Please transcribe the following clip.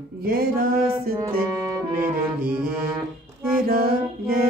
ये रास्ते मेरे लिए, ये।